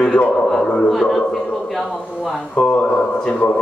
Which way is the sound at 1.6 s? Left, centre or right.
Centre.